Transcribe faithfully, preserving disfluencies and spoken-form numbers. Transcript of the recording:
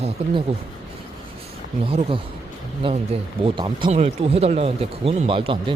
다 끝내고 오늘 하루가 끝나는데 뭐 남탕을 또 해달라는데 그거는 말도 안 되는.